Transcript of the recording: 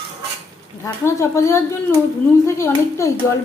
ঢাকনা চাপা দেওয়ার জন্য ধুনুল থেকে অনেকটাই জল।